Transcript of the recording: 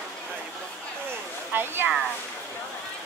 哎呀。